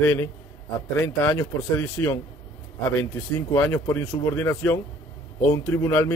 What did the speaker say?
A 30 años por sedición, a 25 años por insubordinación, o un tribunal.